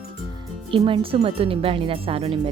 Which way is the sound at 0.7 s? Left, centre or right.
Right.